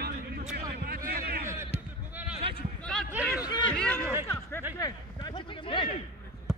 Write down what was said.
Mirno!